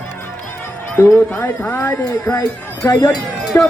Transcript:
ดูท้ายๆนี่ใครยศจบ